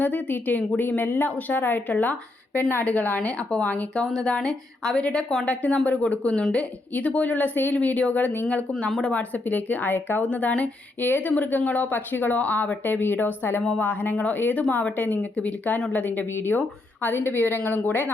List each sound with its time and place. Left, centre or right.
0.0 s speech: left; by 5.0 s centre
5.5 s speech: left
9.0 s speech: centre
9.3 s speech: left
13.6 s speech: centre
13.8 s speech: left